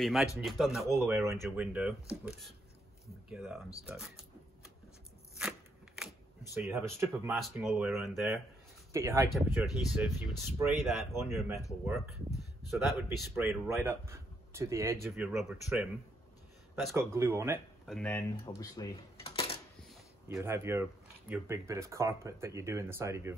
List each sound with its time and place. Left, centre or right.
0.0 s speech: centre
6.5 s speech: centre
8.9 s speech: centre
17.8 s speech: centre; by 19.6 s left
20.2 s speech: centre